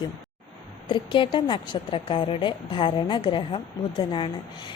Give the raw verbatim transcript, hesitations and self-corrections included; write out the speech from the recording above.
തൃക്കേട്ട നക്ഷത്രക്കാരുടെ ഭരണഗ്രഹം ബുധനാണ്.